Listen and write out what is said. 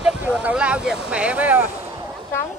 Chất vừa tào lao dẹp mẹ bây giờ.